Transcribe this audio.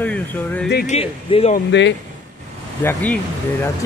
Soy un sobreviviente. ¿De qué? ¿De dónde? De aquí, de la